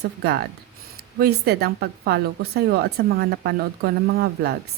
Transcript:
Of God. Wasted ang pag-follow ko sa'yo at sa mga napanood ko ng mga vlogs.